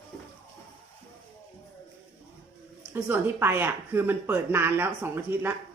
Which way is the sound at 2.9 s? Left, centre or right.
Centre.